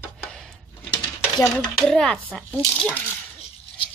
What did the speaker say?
Я буду драться. Я!